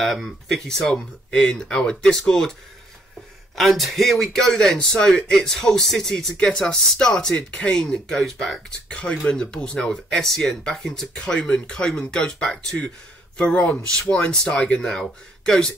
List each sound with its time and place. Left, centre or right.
0.0 s speech: centre
3.5 s a man's voice: centre
8.8 s a man's voice: centre